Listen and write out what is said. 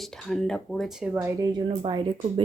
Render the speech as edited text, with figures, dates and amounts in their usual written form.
ঠান্ডা পড়েছে বাইরে, এই জন্য বাইরে খুব।